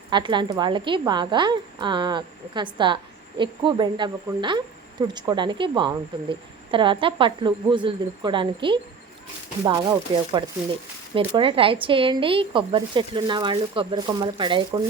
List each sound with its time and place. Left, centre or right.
0.1 s a woman's voice: centre